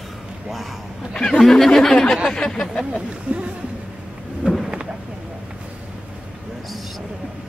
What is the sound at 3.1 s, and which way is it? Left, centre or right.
Speech, right.